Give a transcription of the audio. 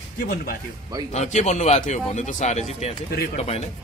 के भन्नुभएको थियो? के भन्नुभएको थियो भन्नु त सारेजी त्यहाँ चाहिँ तपाईँलाई?